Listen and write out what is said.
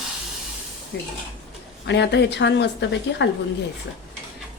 आणि आता हे छान मस्तपैकी हलवून घ्यायचं.